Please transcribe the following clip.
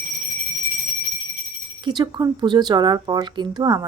কিছুক্ষণ পুজো চলার পর কিন্তু।